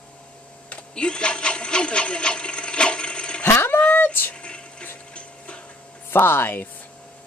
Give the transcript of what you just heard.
You've got 5 of them. How much? 5.